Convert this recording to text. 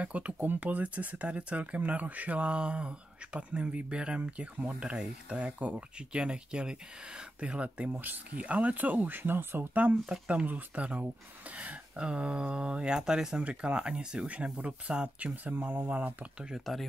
Jako tu kompozici si tady celkem narušila špatným výběrem těch modrých. To jako určitě nechtěli tyhle ty mořský, ale co už, no, jsou tam, tak tam zůstanou. Já tady jsem říkala, ani si už nebudu psát, čím jsem malovala, protože tady